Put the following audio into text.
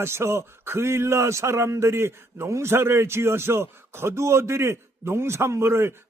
가서 그일라 사람들이 농사를 지어서 거두어들인 농산물을